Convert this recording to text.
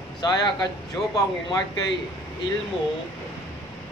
Saya akan coba memakai ilmu.